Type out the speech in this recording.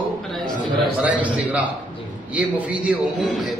बराए इस्तिगराक, ये मुफीद उमूम है।